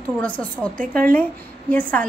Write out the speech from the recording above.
थोड़ा सा सौते कर लें या।